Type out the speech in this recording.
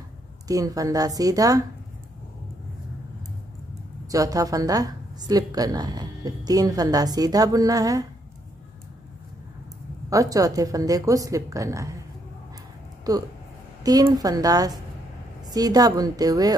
3 फंदा सीधा, चौथा फंदा स्लिप करना है, फिर 3 फंदा सीधा बुनना है और चौथे फंदे को स्लिप करना है। तो 3 फंदा सीधा बुनते हुए।